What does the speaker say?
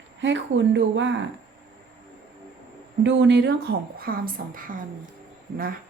ให้คุณดูว่า ดูในเรื่องของความสัมพันธ์นะ